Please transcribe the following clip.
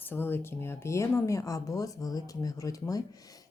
З великими об'ємами або з великими грудьми.